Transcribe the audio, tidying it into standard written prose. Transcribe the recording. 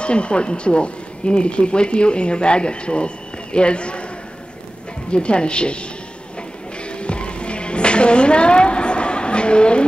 Important tool you need to keep with you in your bag of tools is your tennis shoes. Selena.